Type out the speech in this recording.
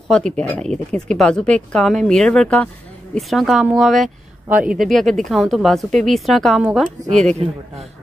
बहुत ही प्यारा। ये देखें इसके बाजू पे काम है मिरर वर्क का, इस तरह काम हुआ हुआ है। और इधर भी अगर दिखाऊं तो बाजू पे भी इस तरह काम होगा। ये देखें।